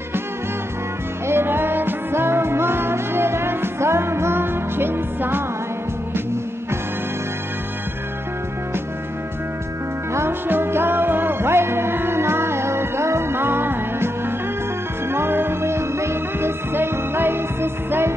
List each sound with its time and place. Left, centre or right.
1.2 s music: right
10.1 s music: right